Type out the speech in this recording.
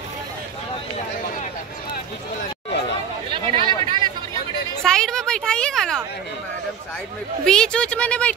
Side में बैठाइएगा ना, madam side में बीच उच में नहीं।